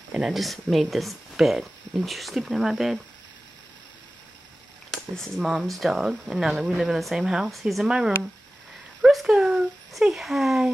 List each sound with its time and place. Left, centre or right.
0.1 s speech: centre
4.9 s speech: centre
9.0 s a sound: centre